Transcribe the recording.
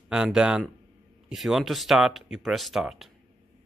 And then if you want to start, you press start.